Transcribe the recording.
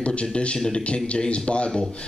Cambridge edition of the King James Bible.